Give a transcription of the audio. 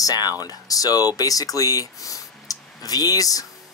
Sound. So basically, these